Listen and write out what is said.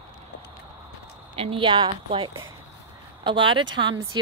And yeah, like a lot of times